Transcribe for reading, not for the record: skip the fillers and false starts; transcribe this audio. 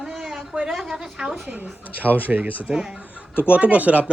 মানে কইরা একটা সাহস হয়ে গেছে। সাহস হয়ে গেছে, তাই না? হ্যাঁ। তো কত বছর আপনার?